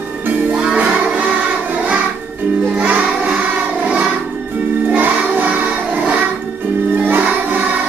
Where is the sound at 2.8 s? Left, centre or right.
Right.